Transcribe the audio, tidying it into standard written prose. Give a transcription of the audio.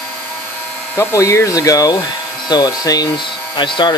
A couple years ago, so it seems, I started